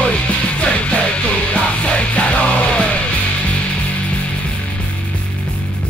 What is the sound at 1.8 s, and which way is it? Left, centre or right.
Music, left.